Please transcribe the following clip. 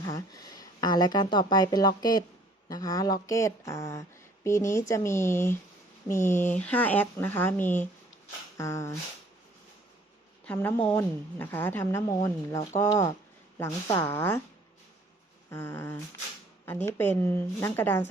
นะคะ รายการต่อไปเป็นล็อกเก็ตนะคะล็อกเก็ต ปีนี้จะมี5 act นะคะมี ทำน้ำมนต์นะคะทำน้ำมนต์แล้วก็หลังฝา อันนี้เป็นนั่งกระดาน